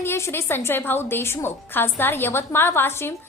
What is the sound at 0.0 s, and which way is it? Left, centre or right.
A woman's voice, left.